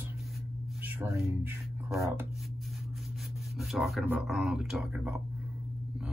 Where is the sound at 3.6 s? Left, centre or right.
Centre.